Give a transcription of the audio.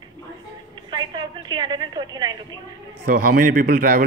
5,339 rupees. So how many people travel?